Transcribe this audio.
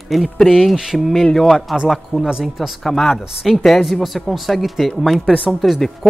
Ele preenche melhor as lacunas entre as camadas. Em tese, você consegue ter uma impressão 3D